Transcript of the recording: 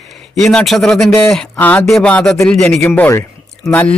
ഈ നക്ഷത്രത്തിന്റെ ആദ്യ പാദത്തിൽ ജനിക്കുമ്പോൾ നല്ല